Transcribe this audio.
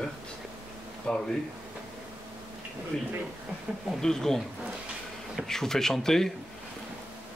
Parler. En 2 secondes. Je vous fais chanter.